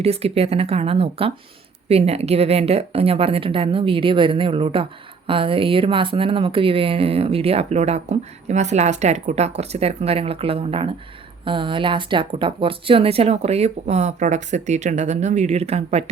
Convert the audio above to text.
Video skip ചെയ്യാതെ തന്നെ കാണാൻ നോക്കാം. പിന്നെ ഗിവ് അവേന്റെ ഞാൻ പറഞ്ഞിട്ടുണ്ടായിരുന്നു, വീഡിയോ വരുന്നേ ഉള്ളൂ കേട്ടോ. അത് ഈ ഒരു മാസം തന്നെ നമുക്ക് വീഡിയോ അപ്ലോഡ് ആക്കും. ഈ മാസം ലാസ്റ്റ് ആയിരിക്കും കേട്ടോ. കുറച്ച് തിരക്കും കാര്യങ്ങളൊക്കെ ഉള്ളതുകൊണ്ടാണ് ലാസ്റ്റ് ആക്കും കേട്ടോ. അപ്പോൾ കുറച്ച് വന്നു വെച്ചാൽ കുറേ പ്രോഡക്ട്സ് എത്തിയിട്ടുണ്ട്, അതൊന്നും വീഡിയോ എടുക്കാൻ.